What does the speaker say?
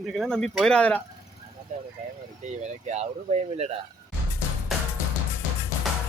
இதுக்கெல்லாம் நம்பி போயிடாதடா. அதான்டா எனக்கு பயமா இருக்கு. டேய், எனக்கு அவரும் பயம் இல்லடா.